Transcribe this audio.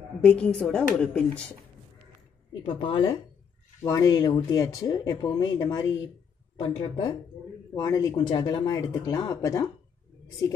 Baking soda ஒரு pinch. இப்போ பாலை வாணலியில் ஊற்றியாச்சு. எப்போவுமே இந்த மாதிரி பண்ணுறப்ப வாணலி கொஞ்சம் அகலமாக எடுத்துக்கலாம், அப்போ தான் சீக்கிரம்.